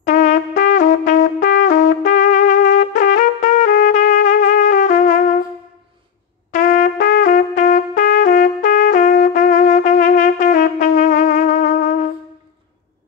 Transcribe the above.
(no speech)